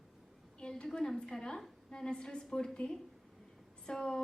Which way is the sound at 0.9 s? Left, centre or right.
Centre.